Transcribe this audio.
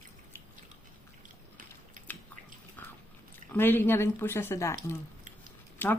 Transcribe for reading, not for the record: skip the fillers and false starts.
Mahilig na rin po siya sa daing.